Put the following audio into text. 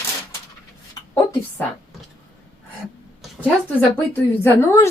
От і все. Часто запитують за ножниці.